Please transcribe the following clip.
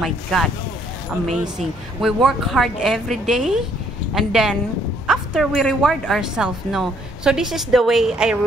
My God, amazing. We work hard every day and then after we reward ourselves, no? So this is the way I